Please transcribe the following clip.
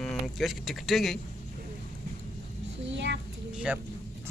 Iki wis gede-gede iki. Siap. Siap.